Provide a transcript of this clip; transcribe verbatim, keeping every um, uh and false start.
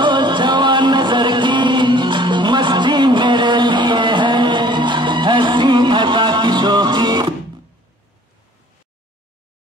जवान नजर की मस्ती मेरे लिए है, ऐसी अदा की शोखी।